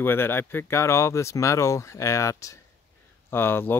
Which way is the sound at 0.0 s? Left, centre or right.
Left.